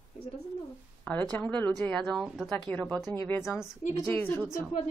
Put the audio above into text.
I zrezygnował. Ale ciągle ludzie jadą do takiej roboty, nie wiedząc, gdzie ich rzucą. Dokładnie.